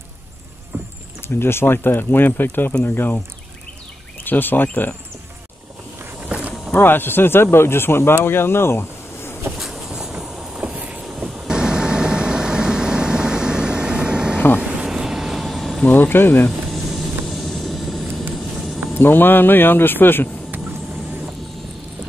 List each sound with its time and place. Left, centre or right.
0.7 s vehicle: right
1.2 s speech: left
4.2 s speech: left
6.7 s speech: left
9.8 s vehicle: centre
10.6 s vehicle: right
11.2 s vehicle: centre
14.9 s vehicle: centre
15.9 s speech: left
16.7 s vehicle: centre
18.9 s speech: left